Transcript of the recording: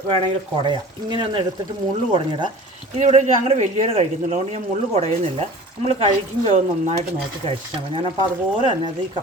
വേണമെങ്കിൽ കുടയാം. ഇങ്ങനെ ഒന്ന് എടുത്തിട്ട് മുള്ള് കുടഞ്ഞിടാം. ഇതിവിടെ ഞങ്ങൾ വലിയവർ കഴിക്കുന്നുള്ളൂ, അതുകൊണ്ട് ഞാൻ മുള്ള് കുടയുന്നില്ല. നമ്മൾ കഴിക്കുമ്പോൾ അത് നന്നായിട്ട് നോക്കി കഴിച്ചാൽ മതി. ഞാനപ്പോൾ അതുപോലെ തന്നെ അത് ഈ